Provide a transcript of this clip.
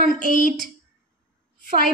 8 5.